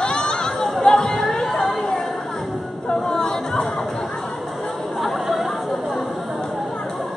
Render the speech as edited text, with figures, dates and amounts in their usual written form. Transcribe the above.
Come on.